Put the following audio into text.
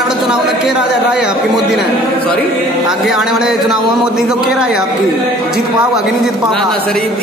वाले चुनाव में क्या राय है आपकी मोदी ने? सॉरी, आगे आने वाले चुनाव में मोदी को क्या राय है आपकी, जीत पाओगा कि नहीं जीत पाओगा? ना सर।